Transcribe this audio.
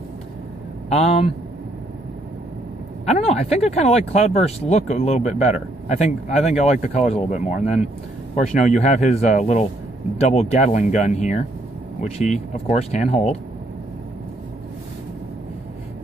I don't know. I think I kind of like Cloudburst's look a little bit better. I think I like the colors a little bit more. And then, of course, you know, you have his little double Gatling gun here, which he, of course, can hold.